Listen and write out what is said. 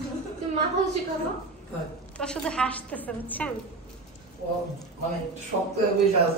তুমি মাথা উঁচু করো। ও শুধু হাসতেছে, বুঝছেন? ও মানে শক্ত হয়ে বসে আছে।